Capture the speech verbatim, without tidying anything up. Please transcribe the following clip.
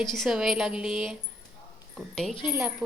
सवय लागली. कुठे गेला?